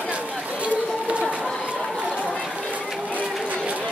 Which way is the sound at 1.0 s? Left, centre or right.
Right.